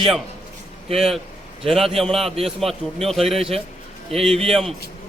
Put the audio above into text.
EVM કે જેનાથી હમણાં દેશમાં ચૂંટણીઓ થઈ રહી છે, એ ઈવીએમ.